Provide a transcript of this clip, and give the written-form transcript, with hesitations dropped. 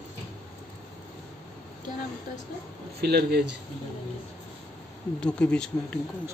क्या नाम होता है इसका? Feeler gauge. दो के बीच मैटिंग को।